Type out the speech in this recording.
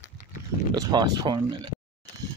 Let's pause for a minute.